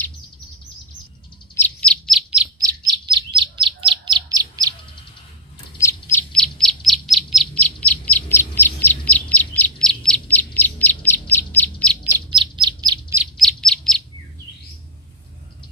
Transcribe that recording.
(no speech)